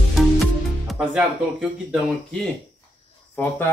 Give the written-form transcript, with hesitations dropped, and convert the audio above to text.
Rapaziada, coloquei o guidão aqui. Falta